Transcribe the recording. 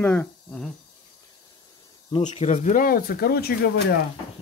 Ножки разбираются. Короче говоря,